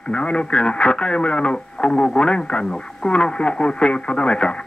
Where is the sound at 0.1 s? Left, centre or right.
Left.